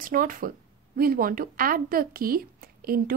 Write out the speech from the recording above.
It's not full. We'll want to add the key into